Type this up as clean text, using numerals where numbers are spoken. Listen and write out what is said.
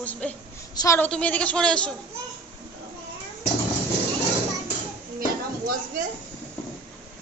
বসবে। সরো, তুমি এদিকে সরে এসো। ম্যাডাম বসবে।